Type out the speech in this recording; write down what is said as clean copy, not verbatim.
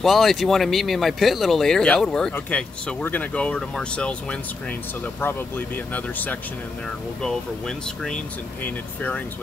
Well, if you want to meet me in my pit a little later, that would work. Okay, so we're going to go over to Marcel's windscreen, so there'll probably be another section in there, and we'll go over windscreens and painted fairings.